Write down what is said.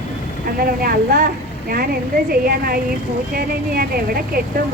അന്നേരം പറഞ്ഞു, അല്ലാ ഞാൻ എന്ത് ചെയ്യാനായി ഈ പൂച്ചേനെ ഇനി ഞാൻ എവിടെ കെട്ടും?